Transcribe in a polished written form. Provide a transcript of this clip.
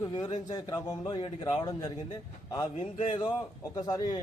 వివరించే క్రమంలో వీడికి రావడం జరిగింది. ఆ వింత ఏదో ఒకసారి.